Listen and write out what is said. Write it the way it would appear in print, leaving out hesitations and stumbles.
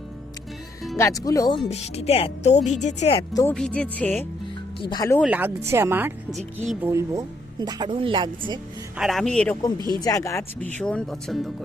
গাছগুলো বৃষ্টিতে এত ভিজেছে, এত ভিজেছে, কি ভালো লাগছে আমার যে কি বলবো, দারুণ লাগছে। আর আমি এরকম ভেজা গাছ ভীষণ পছন্দ করি।